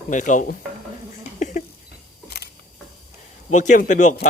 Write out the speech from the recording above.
นะครับ บ่เข้มแต่ลวกผั